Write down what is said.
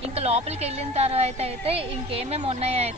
ఇంకా లోపలికి వెళ్ళిన తర్వాత అయితే ఇంకేమేమి ఉన్నాయో.